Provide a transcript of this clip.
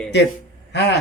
7 5